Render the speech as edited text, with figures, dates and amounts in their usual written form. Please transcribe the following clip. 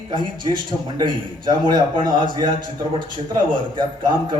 काही ज्येष्ठ मंडळी, ज्यामुळे आपण आज या चित्रपट क्षेत्रावर त्यात काम.